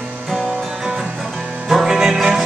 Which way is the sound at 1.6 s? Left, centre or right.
Centre.